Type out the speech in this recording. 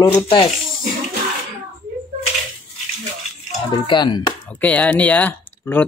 Peluru tes. Ambilkan. Oke ya, ini ya peluru.